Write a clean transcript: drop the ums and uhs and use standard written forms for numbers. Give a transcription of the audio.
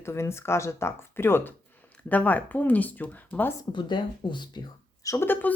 То він скаже так: вперед, давай, повністю, у вас буде успіх. Що буде по